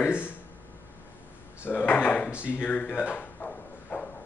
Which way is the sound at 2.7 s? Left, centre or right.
Left.